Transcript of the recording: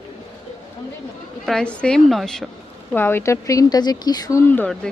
Price same 900। Wow, এটার প্রিন্টটা যে কি সুন্দর।